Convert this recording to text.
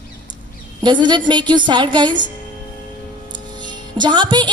Doesn't it make you sad, guys? जहां पे